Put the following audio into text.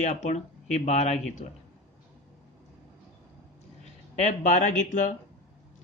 आपण हे 12 घेतोय. F 12 घेतलं.